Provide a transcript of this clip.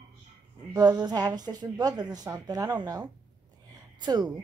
Brothers having sex with brothers or something. I don't know. 2.